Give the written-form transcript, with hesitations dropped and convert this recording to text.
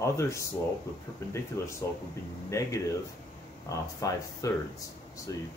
Other slope, the perpendicular slope, would be negative 5/3. So you